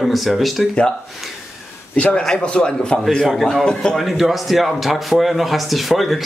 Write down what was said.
Ist ja wichtig. Ja. Ich habe einfach so angefangen. Ja, genau. Vor allen Dingen, du hast dir am Tag vorher noch, hast dich voll